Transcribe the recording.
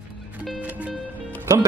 咁。